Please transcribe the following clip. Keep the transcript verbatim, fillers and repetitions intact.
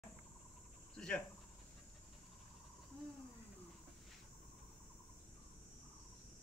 谢谢。嗯。